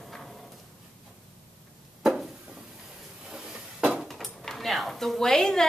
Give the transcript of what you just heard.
Now, the way that